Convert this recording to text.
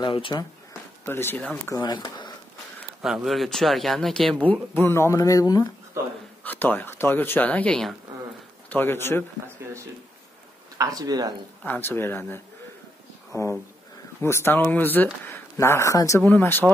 Uchun bilishinglar mumkin. Mana bu yerga tushar ekanda, keyin buni nomi nima edi buni? Xitoy. Xitoy. Xitoyga tushadi keyin. Xitoyga tushib, pastga archib beradi. Archib beradi. Xo'p. Bu stanogimizni narxi qancha buni mashhur?